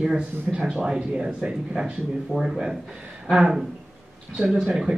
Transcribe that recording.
Here are some potential ideas that you could actually move forward with. So I'm just going to quickly